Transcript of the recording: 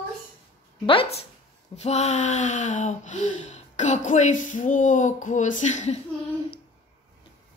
Бац! Вау! Какой фокус!